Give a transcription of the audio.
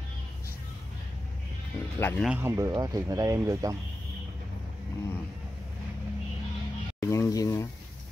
Lạnh nó không được thì người ta đem vô trong. Nhân viên.